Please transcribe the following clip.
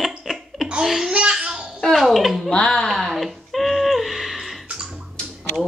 Oh my.